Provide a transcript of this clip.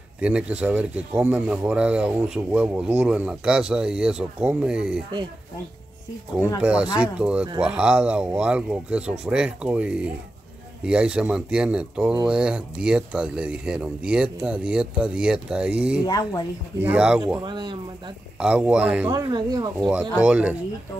Tiene que saber que come, mejor haga un su huevo duro en la casa y eso come y Sí, con un pedacito de cuajada o algo, queso fresco y ahí se mantiene. Todo es dieta, le dijeron. Dieta, dieta, dieta. Y agua, dijo. Y agua. Agua o atoles.